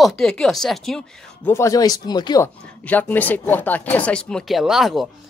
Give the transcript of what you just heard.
Cortei aqui, ó, certinho. Vou fazer uma espuma aqui, ó. Já comecei a cortar aqui, essa espuma aqui é larga, ó.